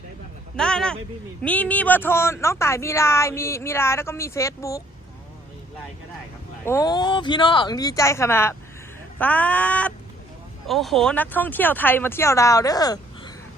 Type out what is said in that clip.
ได้ ได้ มีเบอร์โทรน้องต่าย มีไลน์ มีไลน์ แล้วก็มีเฟซบุ๊ก ไลน์ก็ได้ครับ ไลน์ โอ้ พี่น้อง ดีใจขนาด ป๊าด โอ้โห นักท่องเที่ยวไทยมาเที่ยวลาวเด้อ.